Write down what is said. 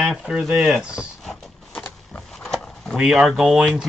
After this, we are going to